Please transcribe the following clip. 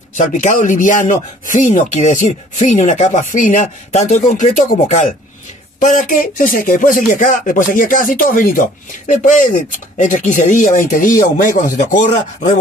Salpicado liviano, fino, quiere decir fino, una capa fina, tanto de concreto como cal. Para que se seque. Después seguí acá, después seguí acá, así todo finito. Después, entre 15 días, 20 días, un mes, cuando se te ocurra,